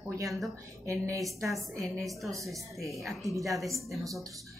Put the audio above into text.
Apoyando en estas actividades de nosotros.